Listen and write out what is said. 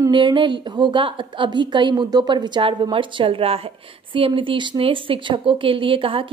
निर्णय होगा। अभी कई मुद्दों पर विचार विमर्श चल रहा है। सीएम नीतीश ने शिक्षकों के लिए कहा कि।